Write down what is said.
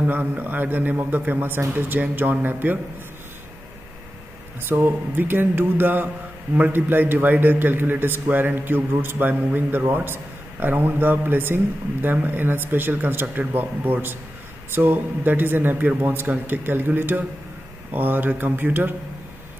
At the name of the famous scientist John Napier. So we can do the multiply, divide, calculate square and cube roots by moving the rods around the placing them in a special constructed boards. So that is a Napier Bones calculator or a computer.